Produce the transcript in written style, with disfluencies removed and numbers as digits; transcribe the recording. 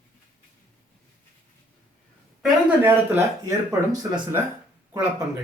பிறந்த நேரத்தில் ஏற்படும் சில சில குழப்பங்கள்.